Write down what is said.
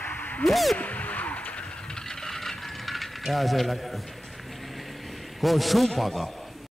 Ja see läks koos šumbaga.